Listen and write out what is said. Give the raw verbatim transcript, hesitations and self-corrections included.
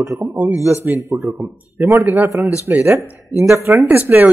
இருக்கும், ஒரு USB input இருக்கும். ரிமோட் கிட்ட ஃப்ரண்ட் டிஸ்பிளே இது. இந்த ஃப்ரண்ட் டிஸ்பிளே.